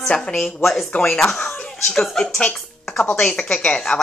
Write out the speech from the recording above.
Stephanie, what is going on? She goes, it takes a couple days to kick in. I'm